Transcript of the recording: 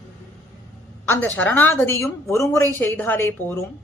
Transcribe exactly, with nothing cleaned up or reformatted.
அந்த சரணாகதியும் ஒரு முறை செய்தாலே போரும்.